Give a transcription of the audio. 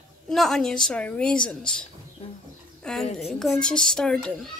Not onions, sorry, raisins. And we're going to stir them.